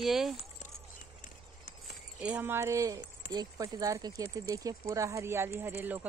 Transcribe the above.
ये हमारे एक पटीदार के खेत है, देखिए पूरा हरियाली हरियाली।